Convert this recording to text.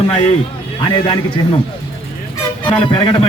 ఉన్నాయి అనే దానికి చిహ్నం. పెరగడం.